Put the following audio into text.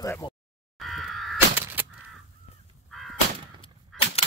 That.